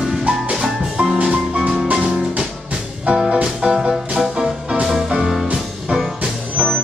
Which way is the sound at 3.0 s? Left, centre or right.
Right.